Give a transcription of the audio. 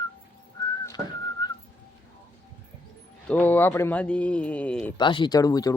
તો આપણે માદી પાછી ચડવું.